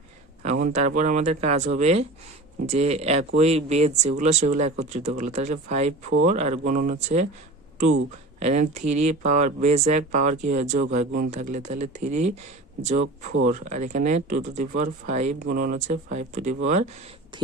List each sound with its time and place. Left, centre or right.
0.4 s speech: right
8.4 s speech: right